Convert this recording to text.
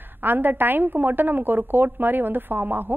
அந்த டைமுக்கு மட்டும் நமக்கு ஒரு கோட் மாதிரி வந்து ஃபார்ம் ஆகும்.